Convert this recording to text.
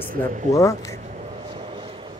Lab work.